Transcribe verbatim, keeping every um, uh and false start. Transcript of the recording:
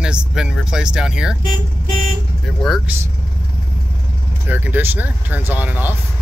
Has been replaced down here. It works. Air conditioner turns on and off.